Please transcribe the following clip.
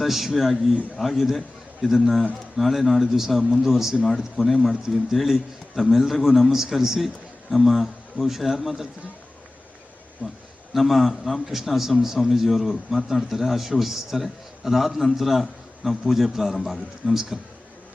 ಯಶಸ್ವಿಯಾಗಿ ಆಗಿದೆ. ಇದನ್ನು ನಾಳೆ ನಾಡಿದ್ದು ಸಹ ಮುಂದುವರಿಸಿ ನಾಡಿದ್ದು ಕೊನೆ ಮಾಡ್ತೀವಿ ಅಂತೇಳಿ ತಮ್ಮೆಲ್ಲರಿಗೂ ನಮಸ್ಕರಿಸಿ, ನಮ್ಮ ಬಹುಶಃ ಯಾರು ಮಾತಾಡ್ತಾರೆ? ನಮ್ಮ ರಾಮಕೃಷ್ಣ ಆಶ್ರಮ ಸ್ವಾಮೀಜಿಯವರು ಮಾತನಾಡ್ತಾರೆ, ಆಶೀರ್ವದಿಸ್ತಾರೆ. ಅದಾದ ನಂತರ ನಮ್ಮ ಪೂಜೆ ಪ್ರಾರಂಭ ಆಗುತ್ತೆ. ನಮಸ್ಕಾರ.